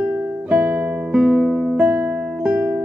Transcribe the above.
(no speech)